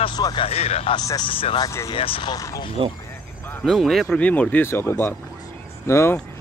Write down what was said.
Na sua carreira, acesse senacrs.com. Não, não é pra me morder, seu abobado. Não.